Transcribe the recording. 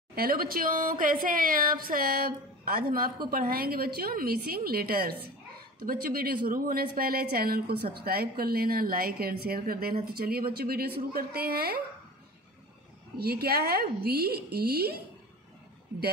Hello बच्चों, कैसे हैं आप सब। आज हम आपको पढ़ाएंगे बच्चों मिसिंग लेटर्स। तो बच्चों वीडियो शुरू होने से पहले चैनल को सब्सक्राइब कर लेना, like and share कर देना। तो चलिए बच्चों वीडियो शुरू करते हैं। ये क्या है? VE।